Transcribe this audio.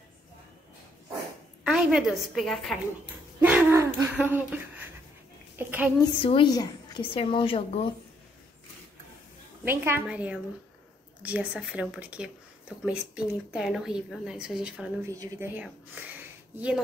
Ai, meu Deus, vou pegar a carne. Não! É carne suja que o seu irmão jogou. Vem cá. Amarelo de açafrão, porque tô com uma espinha interna horrível, né? Isso a gente fala no vídeo Vida Real. E